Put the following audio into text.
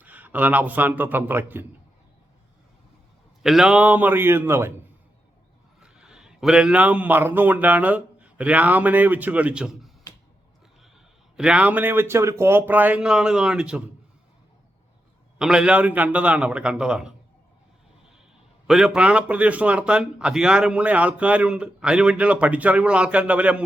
അതാണ് അവസാനത്തെ തന്ത്രജ്ഞൻ, എല്ലാം അറിയുന്നവൻ. ഇവരെല്ലാം മറന്നുകൊണ്ടാണ് രാമനെ വെച്ച് കളിച്ചത്. രാമനെ വെച്ച് അവർ കോപ്രായങ്ങളാണ് കാണിച്ചത്. നമ്മളെല്ലാവരും കണ്ടതാണ്, അവിടെ കണ്ടതാണ്. ഒരു പ്രാണപ്രതിഷ്ഠ നടത്താൻ അധികാരമുള്ള ആൾക്കാരുണ്ട്, അതിനുവേണ്ടിയുള്ള പഠിച്ചറിവുള്ള ആൾക്കാരുണ്ട്. അവരെ.